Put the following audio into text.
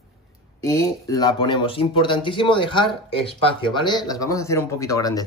Y la ponemos. Importantísimo dejar espacio, ¿vale? Las vamos a hacer un poquito grandes.